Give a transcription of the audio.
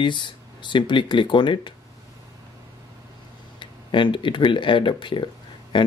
Simply click on it and it will add up here. And